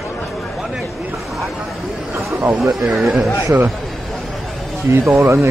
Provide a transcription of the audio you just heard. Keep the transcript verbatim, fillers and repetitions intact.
Outlet area, sure，几多人呢？